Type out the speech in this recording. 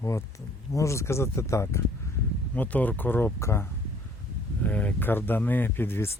От, можу сказати так. Мотор, коробка, кардани, підвісні.